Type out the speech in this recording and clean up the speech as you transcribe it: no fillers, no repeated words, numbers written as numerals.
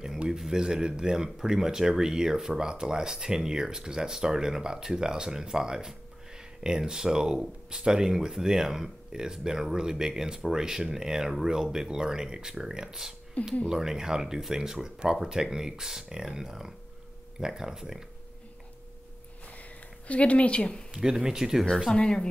And we've visited them pretty much every year for about the last 10 years, because that started in about 2005. And so studying with them has been a really big inspiration and a real big learning experience, learning how to do things with proper techniques and that kind of thing. It was good to meet you. Good to meet you too, Harrison. Fun interview.